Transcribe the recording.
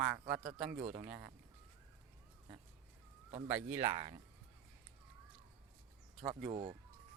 มาก็จะต้องอยู่ตรงนี้ครับ ต้นใบยี่หร่าเนี่ย ชอบอยู่